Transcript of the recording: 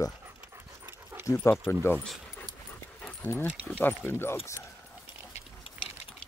Two tarpon dogs. Yeah, two tarpon dogs.